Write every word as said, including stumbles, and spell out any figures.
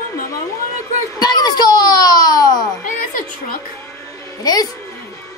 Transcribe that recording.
Mama, I wanna crash. Back in this car! Hey, that's a truck. It is?